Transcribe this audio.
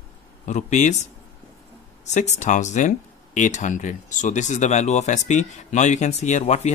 Rupees 6,800. So this is the value of SP. Now you can see here what we